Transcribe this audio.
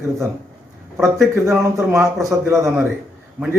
कीर्तन. प्रत्येक कीर्तनानंतर महाप्रसाद दिला जाणार आहे. म्हणजे.